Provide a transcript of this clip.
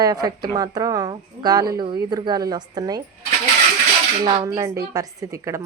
Effect మాత్రం గాలులు, ఈదురుగాలులు వస్తున్నాయి. ఇలా ఉందండి పరిస్థితి ఇక్కడ.